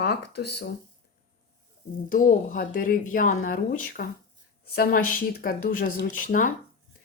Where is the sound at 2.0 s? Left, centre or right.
Left.